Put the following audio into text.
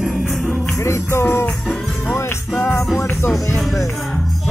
Cristo no está muerto, mi gente.